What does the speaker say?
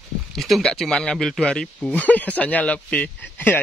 Itu nggak cuma ngambil 2000, biasanya lebih. Ya.